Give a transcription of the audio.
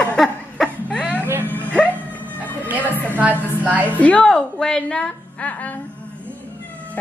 I could never survive this life. Yo, wena.